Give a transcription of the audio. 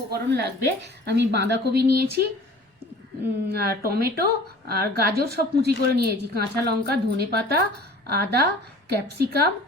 উপকরণ লাগবে। আমি বাঁধাকপি নিয়েছি, আর টমেটো আর গাজর সব কুচি করে নিয়েছি, কাঁচা লঙ্কা, ধনে পাতা, আদা, ক্যাপসিকাম।